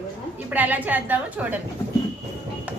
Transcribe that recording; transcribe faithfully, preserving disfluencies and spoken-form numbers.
ఇప్పుడు ఎలా చేద్దామో చూడండి.